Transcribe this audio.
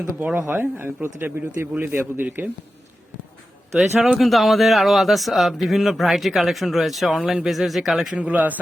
কিন্তু বড় হয়, আমি প্রতিটা ভিডিওতেই বলে দিই আপনাদেরকে। তো এছাড়াও কিন্তু আমাদের আরো আদার্স বিভিন্ন ভ্যারাইটি কালেকশন রয়েছে, অনলাইন বেজের যে কালেকশনগুলো আছে।